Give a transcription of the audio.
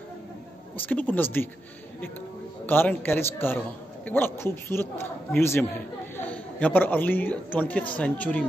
उसके बिल्कुल नज़दीक एक car and carriage कारवां, एक बड़ा खूबसूरत म्यूज़ियम है। यहाँ पर early 20th century.